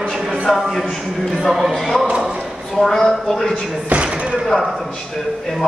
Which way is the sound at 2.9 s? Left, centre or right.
Centre.